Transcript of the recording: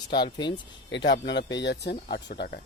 Star Finch, এটা আপনারা পেয়ে যাচ্ছেন 800 টাকায়।